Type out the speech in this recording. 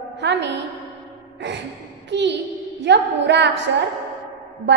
हमें कि यह पूरा अक्षर।